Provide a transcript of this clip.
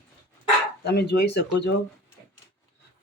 તમે જોઈ શકો છો.